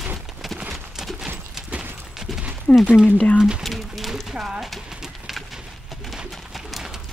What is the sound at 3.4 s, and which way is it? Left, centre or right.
Speech, centre.